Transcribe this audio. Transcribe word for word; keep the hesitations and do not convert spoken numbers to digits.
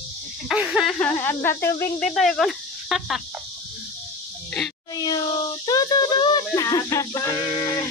Adda tubing dito ko. You tut tut tut. Happy birthday.